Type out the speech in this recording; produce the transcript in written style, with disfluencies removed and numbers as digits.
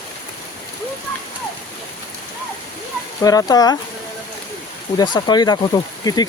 तर आता उद्या सकाळी दाखवतो किती.